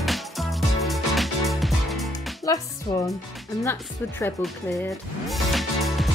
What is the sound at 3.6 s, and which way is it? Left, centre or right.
Speech, left.